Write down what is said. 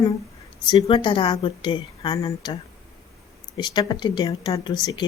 ಸಿಗೋ ಥರ ಆಗುತ್ತೆ. ಆನಂತರ ಇಷ್ಟಪಟ್ಟಿದ್ದು ಯಾವತ್ತಾದರೂ.